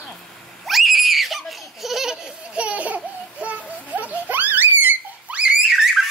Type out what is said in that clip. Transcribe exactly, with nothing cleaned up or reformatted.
Смотри, смотри, сколько. Смотри.